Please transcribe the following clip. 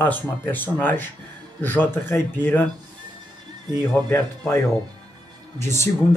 Uma personagem, J. Caipira e Roberto Paiol. De segunda.